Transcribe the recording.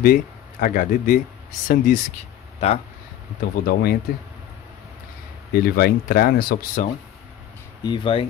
HDD SanDisk, tá? Então vou dar um Enter. Ele vai entrar nessa opção e vai